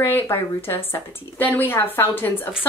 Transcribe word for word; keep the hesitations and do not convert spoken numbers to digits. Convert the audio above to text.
By Ruta Sepetys. Then we have Fountains of